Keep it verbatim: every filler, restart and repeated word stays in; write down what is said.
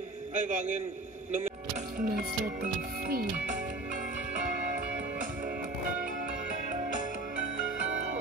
Ai wangin. Smells like coffee.